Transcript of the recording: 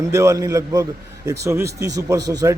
અંદેવાલની લગભગ 120-30 ઉપર સોસાયટી.